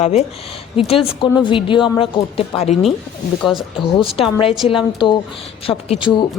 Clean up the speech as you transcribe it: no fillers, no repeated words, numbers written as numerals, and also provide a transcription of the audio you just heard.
Details কোনো video আমরা করতে পারিনি, because host আমরাই ছিলাম, তো সব কিছু।